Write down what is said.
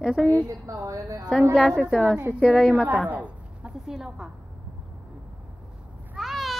Asan yung sunglasses, oh? Sisira yung mata. Masisilaw ka.